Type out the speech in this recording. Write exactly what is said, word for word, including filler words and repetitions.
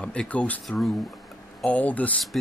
It goes through all the spin.